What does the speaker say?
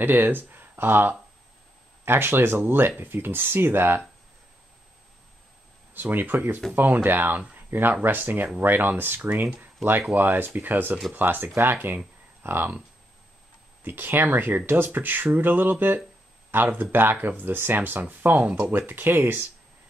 It is actually as a lip, if you can see that. So when you put your phone down, you're not resting it right on the screen. Likewise, because of the plastic backing, the camera here does protrude a little bit out of the back of the Samsung phone, but with the case,